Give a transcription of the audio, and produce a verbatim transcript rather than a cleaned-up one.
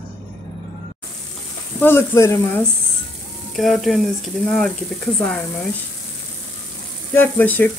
Balıklarımız gördüğünüz gibi nar gibi kızarmış. Yaklaşık